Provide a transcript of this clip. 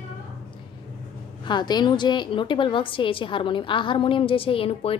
હા, તો એનું જે નોટેબલ વર્ક્સ છે એ છે હાર્મોનિયમ. આ હાર્મોનિયમ જે છે એનું પોએટ.